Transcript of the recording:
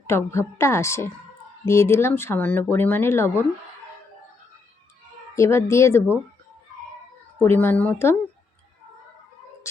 টক ভাবটা আসে। দিয়ে দিলাম সামান্য পরিমাণে লবণ। এবার দিয়ে দেবো পরিমাণ মতন।